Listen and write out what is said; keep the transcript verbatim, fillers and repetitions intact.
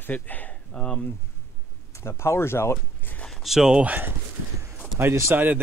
It, um, the power's out, so I decided.